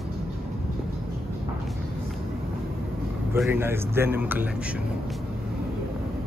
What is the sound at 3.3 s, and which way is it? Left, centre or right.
Speech, centre.